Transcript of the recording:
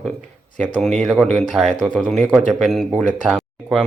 เสียบตรงนี้แล้วก็เดินถ่ายตัวตรงนี้ก็จะเป็น bullet time ความ